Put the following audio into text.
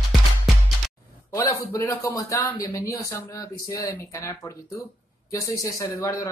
Hola futboleros, ¿cómo están? Bienvenidos a un nuevo episodio de mi canal por YouTube. Yo soy César Eduardo.